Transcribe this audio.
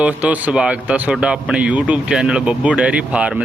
دوستو، سواگت آ تہاڈا اپنے YouTube channel Babbu dairy farm.